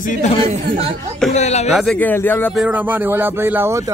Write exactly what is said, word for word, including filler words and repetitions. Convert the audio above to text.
Una de la vez. Fíjate que el diablo le va a pedir una mano y vos le vas a pedir la otra.